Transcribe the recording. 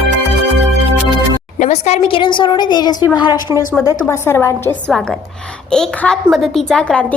नमस्कार, मी किरण सोनवणे, तेजस्वी महाराष्ट्र न्यूजमध्ये तुम्हा सर्वांचे स्वागत. एक हात मदतीचा क्रांती.